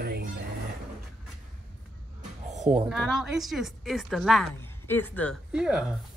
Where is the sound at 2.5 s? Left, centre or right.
Right.